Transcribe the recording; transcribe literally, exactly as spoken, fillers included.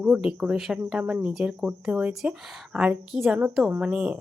পুরো ডেকোরেশনটা আমার নিজের করতে হয়েছে। আর কি জানো তো, মানে।